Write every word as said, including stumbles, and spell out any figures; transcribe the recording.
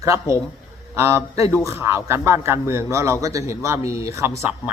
ครับผม ได้ดูข่าวการบ้านการเมืองเนาะเราก็จะเห็นว่ามีคำศัพท์ใหม่